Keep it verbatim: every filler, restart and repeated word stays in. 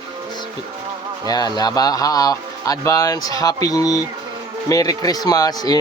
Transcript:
Yan, haba, ha, advance happy Merry Christmas.